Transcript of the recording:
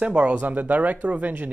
Sam Burrows, I'm the Director of Engineering.